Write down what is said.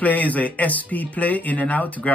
Play is a SP play, in and out.